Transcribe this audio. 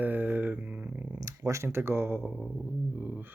właśnie tego.